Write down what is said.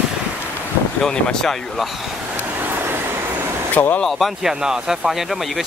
又你妈下雨了，走了老半天呢，才发现这么一个。